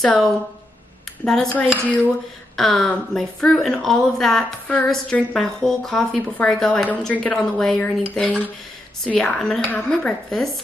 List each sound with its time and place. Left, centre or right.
1.2 s a woman's voice: centre
1.5 s a woman's voice: centre
2.5 s a woman's voice: centre